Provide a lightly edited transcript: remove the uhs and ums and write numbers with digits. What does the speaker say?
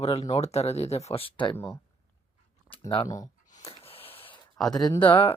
ಅವರಲ್ಲಿ ನೋಡ್ತಾ ಇರೋದು ಇದೆ ಫಸ್ಟ್ ಟೈಮು ನಾನು. ಅದರಿಂದ.